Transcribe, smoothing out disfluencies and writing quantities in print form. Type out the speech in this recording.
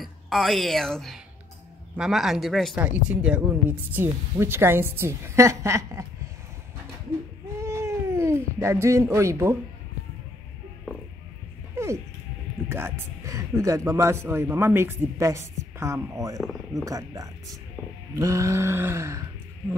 Oil. Mama and the rest are eating their own with stew. Which kind of stew? Hey, they're doing oyibo. Hey, look at Mama's oil. Mama makes the best palm oil. Look at that.